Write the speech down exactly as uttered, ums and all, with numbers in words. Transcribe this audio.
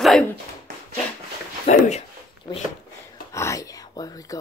Food! Food! Alright, what have we got?